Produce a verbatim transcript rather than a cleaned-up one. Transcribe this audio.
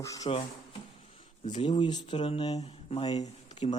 Що з лівої сторони має такий.